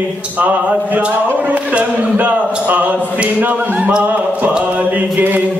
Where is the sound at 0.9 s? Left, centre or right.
Right.